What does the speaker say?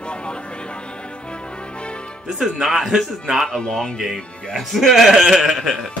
This is not a long game, you guys.